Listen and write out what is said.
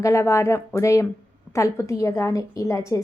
మంగళవారం ఉదయం తలుపు తీయగానే ఇలా.